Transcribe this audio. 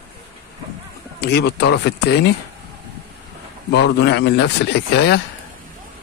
نجيب الطرف التاني برضو نعمل نفس الحكاية.